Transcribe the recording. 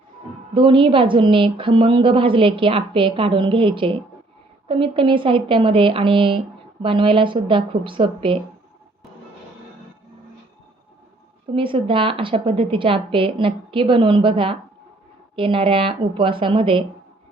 दोन्ही बाजूंनी खमंग भाजले की आप्पे काढून घ्यायचे. कमीत कमी साहित्यामध्ये आणि बनवायलासुद्धा खूप सोपे. तुम्हीसुद्धा अशा पद्धतीचे आप्पे नक्की बनवून बघा येणाऱ्या उपवासामध्ये.